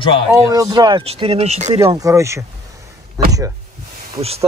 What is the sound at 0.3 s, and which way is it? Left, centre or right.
Speech, centre.